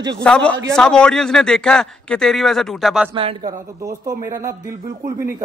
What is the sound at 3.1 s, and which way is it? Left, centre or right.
Speech, right.